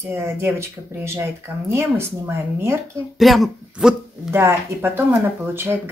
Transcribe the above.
Девочка приезжает ко мне, мы снимаем мерки. Прям вот. Да, и потом она получает.